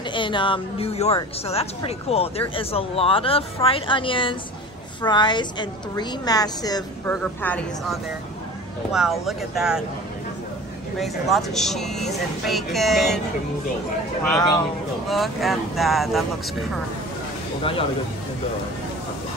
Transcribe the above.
In New York, so that's pretty cool. There is a lot of fried onions, fries, and three massive burger patties on there. Wow, look at that. Amazing. Lots of cheese and bacon. Wow, look at that. That looks current. 我刚要了一个那个。